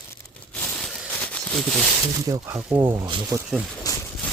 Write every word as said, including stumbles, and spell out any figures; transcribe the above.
쓰레기도 챙겨가고 요것 좀.